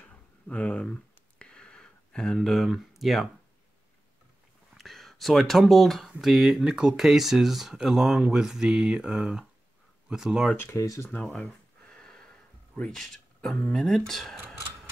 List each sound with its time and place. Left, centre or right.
0.0 s a sound: centre
4.7 s speech: centre
10.5 s speech: left
10.8 s speech: left
11.3 s a sound: centre
12.7 s speech: centre